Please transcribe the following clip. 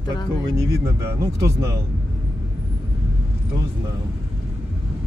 Подковы не видно, да. Ну, кто знал. Кто знал.